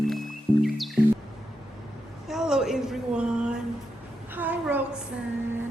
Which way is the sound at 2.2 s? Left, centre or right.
Centre.